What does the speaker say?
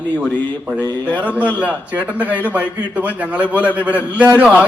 ഒരേ പഴയ വേറൊന്നുമല്ല, ചേട്ടന്റെ കയ്യിൽ മൈക്ക് കിട്ടുമ്പോ ഞങ്ങളെ പോലെ തന്നെ ഇവരെല്ലാരും.